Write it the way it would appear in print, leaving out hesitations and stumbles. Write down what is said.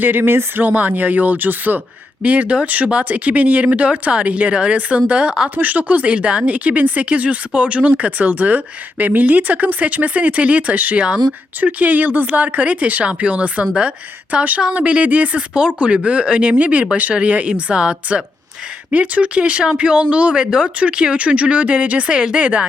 Lerimiz Romanya yolcusu. 1-4 Şubat 2024 tarihleri arasında 69 ilden 2800 sporcunun katıldığı ve milli takım seçmesi niteliği taşıyan Türkiye Yıldızlar Karate Şampiyonası'nda Tavşanlı Belediyesi Spor Kulübü önemli bir başarıya imza attı. Bir Türkiye şampiyonluğu ve 4 Türkiye üçüncülüğü derecesi elde eden